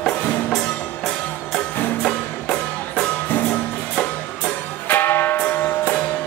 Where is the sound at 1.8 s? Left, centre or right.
Left.